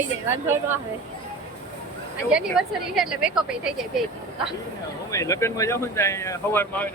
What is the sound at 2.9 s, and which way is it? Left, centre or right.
Speech, centre.